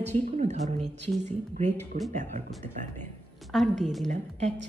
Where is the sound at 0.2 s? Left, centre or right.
Right.